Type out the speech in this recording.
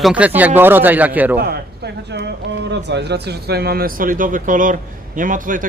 Konkretnie jakby o rodzaj lakieru. Tak, tutaj chodzi o rodzaj. Z racji, że tutaj mamy solidowy kolor, nie ma tutaj